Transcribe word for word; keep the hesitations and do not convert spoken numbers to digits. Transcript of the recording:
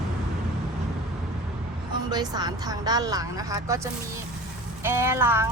ห้องโดยสารทางด้านหลังนะคะ ก็จะมี แอร์หลัง